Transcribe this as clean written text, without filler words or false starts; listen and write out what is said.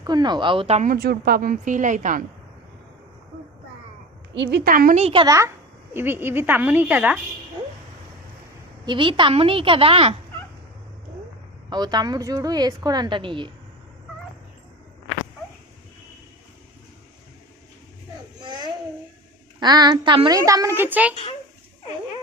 వేసుకున్నావు. అవు తమ్ముడు చూడు పాపం ఫీల్ అవుతాడు. ఇవి తమ్ముని కదా, ఇవి తమ్ముని కదా, ఇవి తమ్ముని కదా. అవు తమ్ముడు చూడు వేసుకోడంట నీ. తమ్మునికి ఇచ్చేయి.